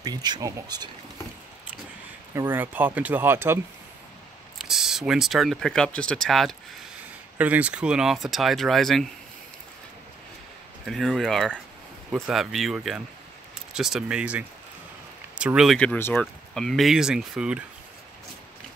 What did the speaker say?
Beach almost. And we're gonna pop into the hot tub. It's wind's starting to pick up just a tad. Everything's cooling off, the tide's rising. And here we are with that view again. Just amazing. It's a really good resort. Amazing food.